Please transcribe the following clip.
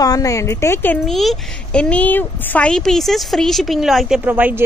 బాగున్నాయండి. Take any 5 pieces free షిప్పింగ్లో అయితే ప్రొవైడ్.